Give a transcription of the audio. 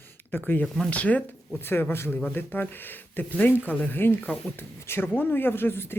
Такий як манжет, оце важлива деталь. Тепленька, легенька. От червону я вже зустрічала.